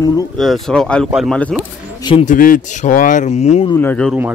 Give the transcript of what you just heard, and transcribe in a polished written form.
ሙሉ ስራው አልቋል ማለት ነው። ሽንት ቤት፣ ሸዋር፣ ሙሉ ነገሩ።